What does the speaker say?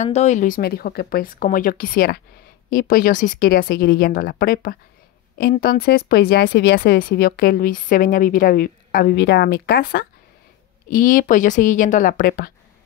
Y Luis me dijo que pues como yo quisiera. Y pues yo sí quería seguir yendo a la prepa. Entonces pues ya ese día se decidió que Luis se venía a vivir a mi casa y pues yo seguí yendo a la prepa.